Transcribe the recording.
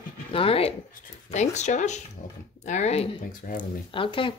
All right. Thanks, Josh. You're welcome. All right. Thanks for having me. Okay.